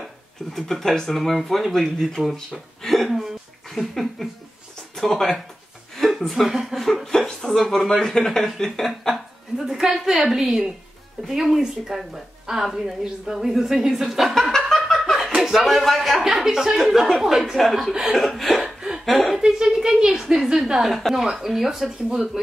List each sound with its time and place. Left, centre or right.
0.0 s speech: centre
5.9 s a sound: centre
6.7 s speech: centre
9.1 s a woman's voice: centre
14.7 s laughter: centre
15.1 s speech: centre
18.6 s chuckle: centre
19.0 s speech: centre
19.3 s a woman's voice: centre